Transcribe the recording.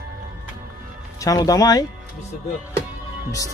Чанд одамай? 22.